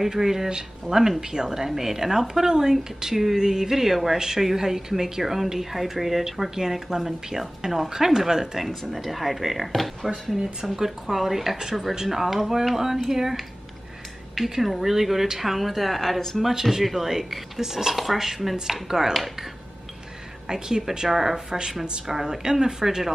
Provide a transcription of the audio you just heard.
Dehydrated lemon peel that I made, and I'll put a link to the video where I show you how you can make your own dehydrated organic lemon peel and all kinds of other things in the dehydrator. Of course, we need some good quality extra virgin olive oil on here. You can really go to town with that, add as much as you'd like. This is fresh minced garlic. I keep a jar of fresh minced garlic in the fridge at